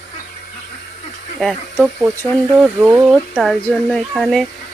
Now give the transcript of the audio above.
এত প্রচণ্ড রোদ, তার জন্য এখানে।